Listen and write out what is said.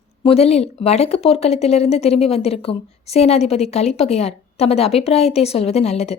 முதலில் வடக்கு போர்க்களத்திலிருந்து திரும்பி வந்திருக்கும் சேனாதிபதி கலிப்பகையார் தமது அபிப்பிராயத்தை சொல்வது நல்லது.